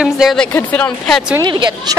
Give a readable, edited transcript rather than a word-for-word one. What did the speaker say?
There that could fit on pets. We need to get.